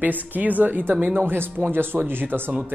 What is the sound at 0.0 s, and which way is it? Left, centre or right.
Speech, right.